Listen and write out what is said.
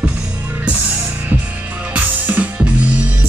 (no speech)